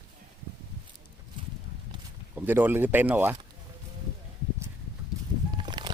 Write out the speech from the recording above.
ผมจะโดนรื้อเต็นท์เหรอวะ